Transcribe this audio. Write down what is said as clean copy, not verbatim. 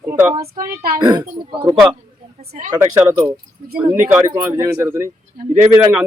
కృప కటాక్షాలతో అన్ని కార్యక్రమాలు విజయంగా జరుగుతున్నాయి. ఇదే విధంగా.